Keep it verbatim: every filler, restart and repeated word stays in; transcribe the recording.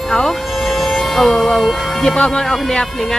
Auch. Oh, oh, oh. Hier braucht man auch Nerven den